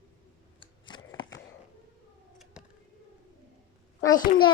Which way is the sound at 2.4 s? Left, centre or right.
Centre.